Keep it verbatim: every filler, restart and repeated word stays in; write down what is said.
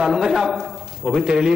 डालूंगा शाम। वो भी तेरे लिए।